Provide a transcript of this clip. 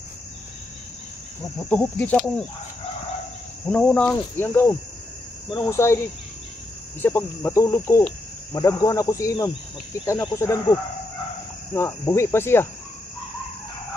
Mutuhop gid sa akong hunahuna ang iyang gaon. Manong husay di. Bisa pag matulog ko, madamguhan ako si Imam, magkita na ako sa damgo nga buhi pa siya.